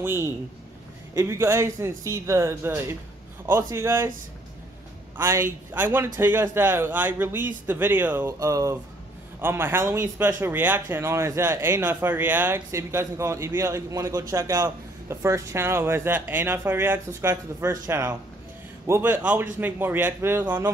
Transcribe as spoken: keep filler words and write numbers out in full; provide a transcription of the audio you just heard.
Halloween. If you guys can see the, the if, also you guys, I I want to tell you guys that I released the video of on my Halloween special reaction on Isaiah A nine five Reacts. If you guys can go, if you want to go check out the first channel of Isaiah A nine five Reacts, subscribe to the first channel. Well, but I will just make more react videos on.